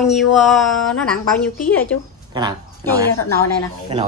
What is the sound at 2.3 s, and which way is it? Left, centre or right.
Speech, centre.